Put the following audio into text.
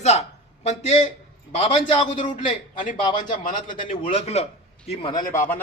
पण ते बाबांच्या अगोदर उठले आणि बाबांच्या मनातलं त्यांनी ओळखलं की म्हणाले बाबांना.